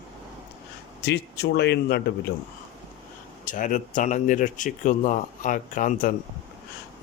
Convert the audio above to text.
തീച്ചുളയിൻ നടുവിലും ചാരത്തണഞ്ഞ് രക്ഷിക്കുന്ന ആ കാന്തൻ.